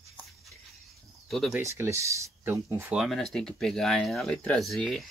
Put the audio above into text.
Toda vez que eles estão com fome, nós temos que pegar ela e trazer.